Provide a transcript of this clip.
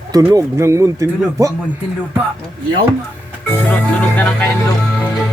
Tunog ng Muntinlupa. Muntinlupa. Yaw. Sunod, tunog na ng kaendong.